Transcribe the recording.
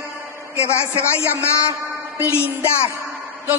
Que se va a llamar Blindar. Los